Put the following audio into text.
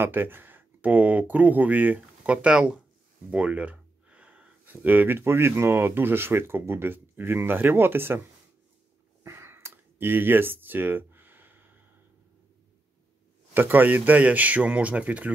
По кругові котел, бойлер. Відповідно, дуже швидко буде він нагріватися. І є така ідея, що можна підключити.